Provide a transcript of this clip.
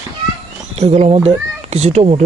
এগুলোর মধ্যে কিছু টমেটো।